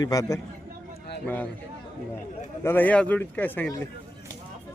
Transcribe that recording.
पाहताय. बरं बरं. दादा, या जोडीत काय सांगितले?